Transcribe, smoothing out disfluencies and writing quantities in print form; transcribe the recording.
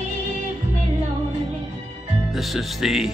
This is the